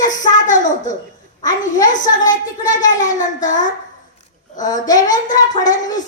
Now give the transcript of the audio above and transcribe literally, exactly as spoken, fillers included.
साधन होतं. आणि हे सगळे तिकडे गेल्यानंतर अं, देवेंद्र फडणवीस.